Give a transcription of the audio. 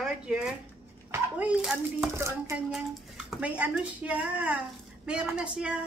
Charger. Uy, andito ang kanyang, may ano siya. Meron na siya.